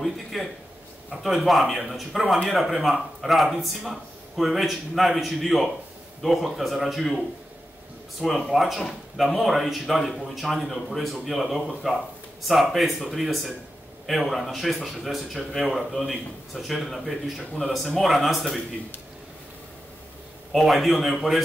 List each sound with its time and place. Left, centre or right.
0.0 s a sound: centre
1.1 s speech: centre
17.4 s speech: centre
18.0 s speech: centre
20.5 s speech: centre